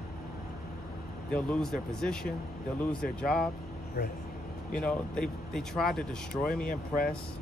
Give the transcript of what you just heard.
They'll lose their position. They'll lose their job. Right. You know, they tried to destroy me in press.